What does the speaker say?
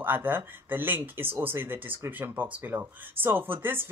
Other. The link is also in the description box below. So for this